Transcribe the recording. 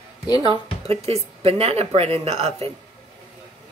You know, put this banana bread in the oven.